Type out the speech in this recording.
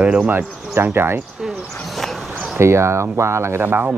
Đủ mà trang trải. Thì hôm qua là người ta báo.